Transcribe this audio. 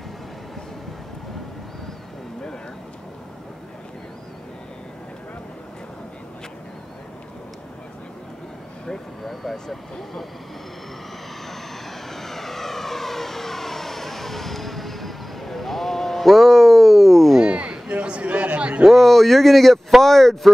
In midair. Strafing run by 7. Whoa! You don't see that every day. Whoa, you're gonna get fired for